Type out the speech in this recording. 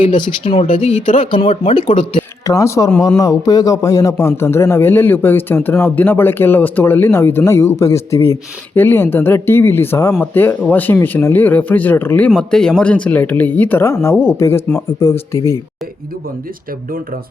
ಇಲ್ಲ 16 ವೋಲ್ಟೇಜ್, ಈ ಥರ ಕನ್ವರ್ಟ್ ಮಾಡಿ ಕೊಡುತ್ತೆ. ಟ್ರಾನ್ಸ್ಫಾರ್ಮರ್ನ ಉಪಯೋಗ ಏನಪ್ಪ ಅಂತಂದರೆ, ನಾವು ಎಲ್ಲೆಲ್ಲಿ ಉಪಯೋಗಿಸ್ತೀವಿ ಅಂತಂದರೆ, ನಾವು ದಿನಬಳಕೆ ಎಲ್ಲ ವಸ್ತುಗಳಲ್ಲಿ ನಾವು ಇದನ್ನು ಉಪಯೋಗಿಸ್ತೀವಿ. ಎಲ್ಲಿ ಅಂತಂದರೆ, ಟಿವಿಲಿ ಸಹ ಮತ್ತು ವಾಷಿಂಗ್ ಮಿಷಿನಲ್ಲಿ, ರೆಫ್ರಿಜಿರೇಟ್ರಲ್ಲಿ ಮತ್ತು ಎಮರ್ಜೆನ್ಸಿ ಲೈಟಲ್ಲಿ, ಈ ಥರ ನಾವು ಉಪಯೋಗಿಸ್ತೀವಿ. ಇದು ಬಂದು ಸ್ಟೆಪ್ ಡೌನ್.